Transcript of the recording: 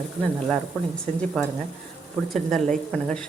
நல்லாயிருக்கும். நீங்கள் செஞ்சு பாருங்கள். பிடிச்சிருந்தால் லைக் பண்ணுங்கள்.